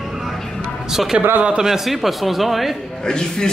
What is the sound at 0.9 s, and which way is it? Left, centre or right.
Speech, centre.